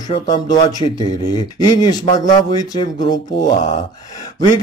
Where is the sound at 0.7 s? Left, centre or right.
Centre.